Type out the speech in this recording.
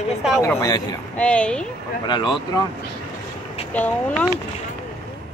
Aquí está uno. Otro para allá, mira. Ey. Para el otro. Quedó uno.